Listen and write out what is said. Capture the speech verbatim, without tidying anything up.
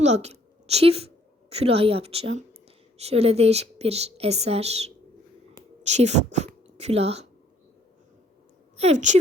Kulak, çift külah yapacağım. Şöyle değişik bir eser. Çift külah. Evet, çift.